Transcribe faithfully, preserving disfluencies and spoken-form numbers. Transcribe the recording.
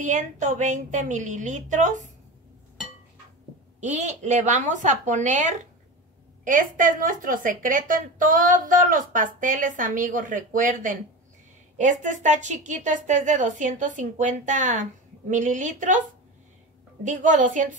ciento veinte mililitros. Y le vamos a poner, este es nuestro secreto en todos los pasteles, amigos, recuerden. Este está chiquito, este es de doscientos cincuenta mililitros. Digo doscientos.